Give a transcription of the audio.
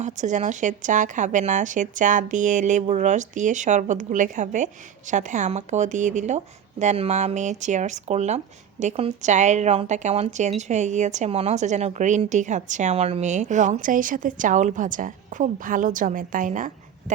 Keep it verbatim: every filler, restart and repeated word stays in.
হচ্ছে যেন সে চা খাবে না, সে চা দিয়ে লেবুর রস দিয়ে শরবত গুলে খাবে, সাথে আমাকেও দিয়ে দিল। দেন মা মেয়ে চেয়ার্স করলাম। দেখুন চায়ের রংটা কেমন চেঞ্জ হয়ে গিয়েছে, মনে হচ্ছে যেন গ্রিন টি খাচ্ছে আমার মেয়ে। রং চায়ের সাথে চাউল ভাজা খুব ভালো জমে, তাই না?